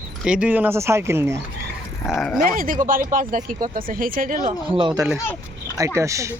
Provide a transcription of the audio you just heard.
এই দুইজন আছে সাইকেল নিয়ে। আর মেয়ে দেখো বাড়ি পাঁচ দা কি করতেছে, সেই সাইডে লো। লো তাহলে আইটাস।